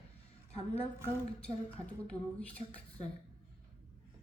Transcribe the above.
장난감 기차를 가지고 놀기 시작했어요.